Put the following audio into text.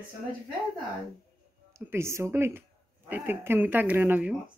Coleciona de verdade. Pensou, Gleito? Tem que ter muita grana, viu?